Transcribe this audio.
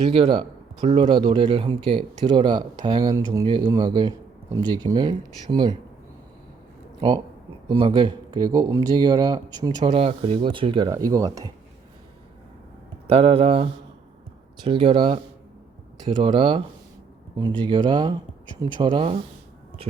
즐겨라, 불러라 노래를 함께 들어라 다양한 종류의 음악을, 움직임을, 춤을, 음악을, 그리고 움직여라, 춤춰라, 그리고 즐겨라. 이거 같아. 따라라, 즐겨라, 들어라, 움직여라, 춤춰라.